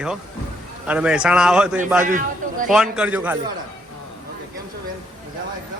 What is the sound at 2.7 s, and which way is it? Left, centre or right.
Speech, centre.